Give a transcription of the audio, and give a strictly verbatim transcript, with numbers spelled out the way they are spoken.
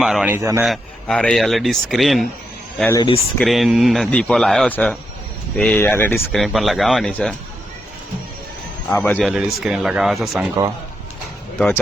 મારવાની છે. અને આ રહી LED screen. LED screen દીપો લાવ્યો છે, એ એલઈડી સ્ક્રીન પણ લગાવવાની છે. આ બાજુ એલઈડી સ્ક્રીન લગાવે છે શંકો તો.